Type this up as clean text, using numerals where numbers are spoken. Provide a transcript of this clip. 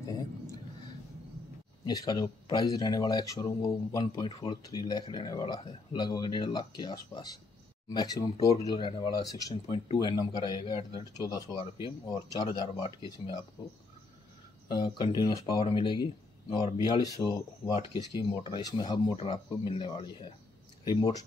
हैं। इसका जो प्राइस रहने वाला है शोरूम वो 1.43 लाख रहने वाला है, लगभग 1.5 लाख के आसपास। मैक्सिमम टॉर्क जो रहने वाला है 16.2 Nm का रहेगा at the rate 1400 RPM और 4000 वाट की इसमें आपको कंटिन्यूस पावर मिलेगी और 4200 वाट की इसकी मोटर है। इसमें हब मोटर आपको मिलने वाली है। रिमोट।